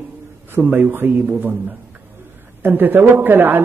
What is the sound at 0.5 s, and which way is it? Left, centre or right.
A man's voice, right.